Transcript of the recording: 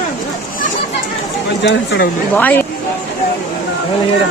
भयो।